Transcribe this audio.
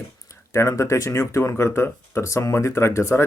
त्यानंतर त्याची नियुक्ती कोण करतं? तर संबंधित राज्याचा.